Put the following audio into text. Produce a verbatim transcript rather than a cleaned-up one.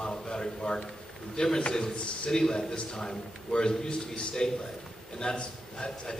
Battery Park. The difference is it's city-led this time, whereas it used to be state-led. And that's, that's I